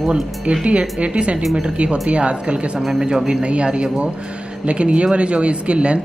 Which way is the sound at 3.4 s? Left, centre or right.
Right.